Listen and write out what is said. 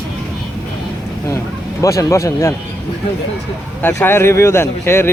হ্যাঁ, বসেন বসেন, যান আর খায়ের রিভিউ দেন, খেয়ে।